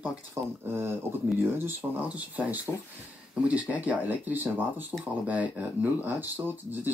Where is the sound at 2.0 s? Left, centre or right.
Centre.